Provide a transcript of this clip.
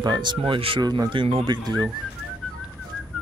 But small issue, nothing, no big deal.